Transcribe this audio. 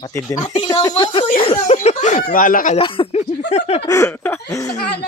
Kapatid din. Ate naman, kuya naman. Bahala ka dyan. Saka.